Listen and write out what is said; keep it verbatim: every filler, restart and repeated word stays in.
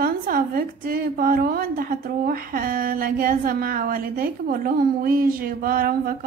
Avec tes parents، انت هتروح آه، الاجازة مع والديك. بقول لهم oui، je pars en vacances.